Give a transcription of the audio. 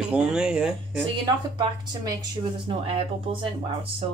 Yeah. So you knock it back to make sure there's no air bubbles in. Wow, it's so